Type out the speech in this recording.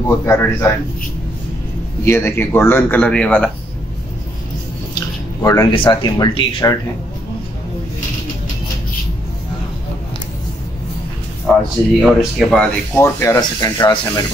बहुत प्यारा डिज़ाइन। ये देखिए गोल्डन कलर, ये वाला गोल्डन के साथ ये मल्टी शर्ट है। आज जी। और इसके बाद एक और प्यारा सा कंट्रास्ट है मेरे।